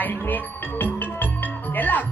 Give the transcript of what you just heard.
อย่างนี้ เดี๋ยวเรา